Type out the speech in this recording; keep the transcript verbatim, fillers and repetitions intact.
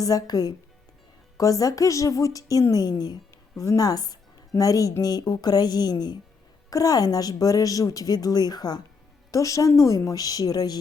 Козаки. Козаки живуть і нині в нас, на рідній Україні. Край наш бережуть від лиха, то шануймо щиро їх.